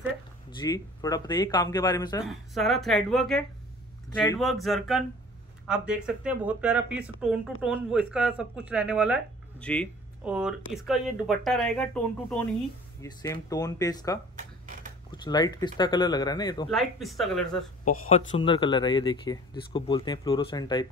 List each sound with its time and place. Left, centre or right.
0.6 s speech: centre
2.2 s speech: centre
4.4 s speech: centre
16.7 s speech: centre
17.8 s speech: left